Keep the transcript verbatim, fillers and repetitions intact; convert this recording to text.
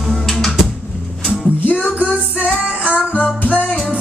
You could say I'm not playing.